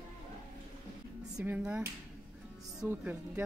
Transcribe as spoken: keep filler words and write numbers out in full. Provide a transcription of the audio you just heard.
Семена супер для